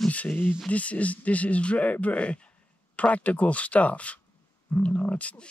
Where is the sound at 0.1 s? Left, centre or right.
Left.